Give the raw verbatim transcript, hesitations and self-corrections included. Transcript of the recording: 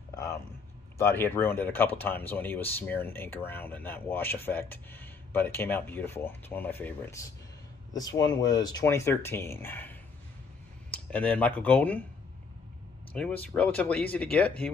Um, thought he had ruined it a couple times when he was smearing ink around in that wash effect, but it came out beautiful. It's one of my favorites. This one was twenty thirteen. And then Michael Golden. He was relatively easy to get. He